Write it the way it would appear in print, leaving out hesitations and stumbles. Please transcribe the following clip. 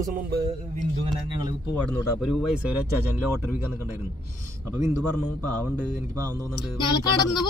ദിവസം മുമ്പ് വിന്ദു ഇങ്ങനെ ഞങ്ങൾ പോവാടുന്നു കേട്ടോ. അപ്പൊ ഒരു വയസ്സായ ഒരു അച്ചാച്ചൻ ലോട്ടറി വിൽക്കാൻ നിൽക്കണ്ടായിരുന്നു. അപ്പൊ വിന്ദു പറഞ്ഞു പാവുണ്ട്, എനിക്ക് പാവം തോന്നുന്നുണ്ട്. ഞങ്ങൾ കടന്നു.